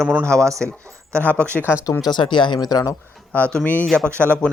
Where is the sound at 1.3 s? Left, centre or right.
Left.